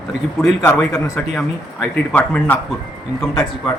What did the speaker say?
तर ही पुढील कारवाई करण्यासाठी आम्ही IT department Nagpur, income tax department.